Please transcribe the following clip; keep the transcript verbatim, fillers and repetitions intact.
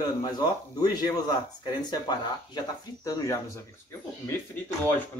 Mas ó, duas gemas lá, querendo separar, já tá fritando já, meus amigos. Eu vou comer frito, lógico, né?